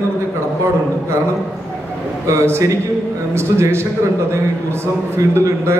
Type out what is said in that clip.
നിറഞ്ഞ കടപ്പാടുണ്ട്. കാരണം ശരിക്കും മിസ്റ്റർ ജയശങ്കർ ഉണ്ട്, അദ്ദേഹം ഈ ടൂറിസം ഫീൽഡിൽ ഉണ്ടായ.